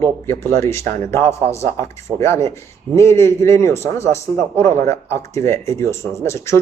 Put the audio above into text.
Lob yapıları işte hani daha fazla aktif oluyor. Yani neyle ilgileniyorsanız aslında oraları aktive ediyorsunuz. Mesela